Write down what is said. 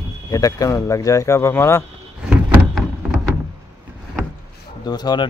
ये ढक्कन लग जाएगा अब हमारा। दूसरा वाला।